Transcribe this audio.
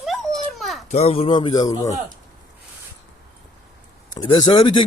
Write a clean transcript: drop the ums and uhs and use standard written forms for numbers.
Vurma. Tamam, vurmam, bir daha vurmam. Ben sana bir tek